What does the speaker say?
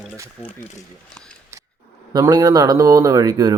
പക്ഷെ പൂട്ടിയിട്ടിരിക്കുക. നമ്മളിങ്ങനെ നടന്നു പോകുന്ന വഴിക്ക് ഒരു